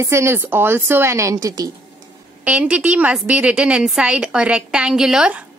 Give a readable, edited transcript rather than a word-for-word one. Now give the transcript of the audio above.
Medicine is also an entity. Entity must be written inside a rectangular